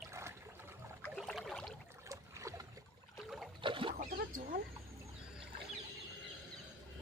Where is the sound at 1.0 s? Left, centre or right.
Centre.